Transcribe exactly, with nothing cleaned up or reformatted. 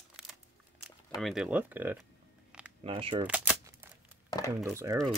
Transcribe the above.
I mean, they look good. Not sure if having those arrows.